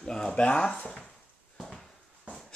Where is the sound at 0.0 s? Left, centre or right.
Left.